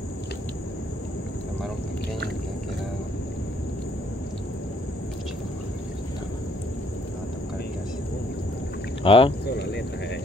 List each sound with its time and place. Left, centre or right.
9.0 s speech: left
9.6 s cricket: left